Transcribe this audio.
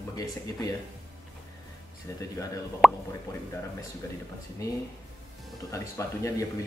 Bergesek gitu ya. Sini juga ada lubang-lubang pori-pori udara mesh juga di depan sini. Untuk tali sepatunya dia pilih.